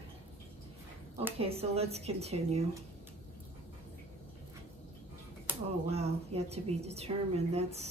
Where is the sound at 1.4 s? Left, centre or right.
Right.